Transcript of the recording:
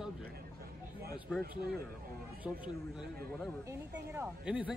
Subject, spiritually or socially related or whatever. Anything at all. Anything.